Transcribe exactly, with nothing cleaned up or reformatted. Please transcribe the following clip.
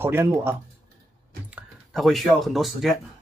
跑电路啊，它会需要很多时间。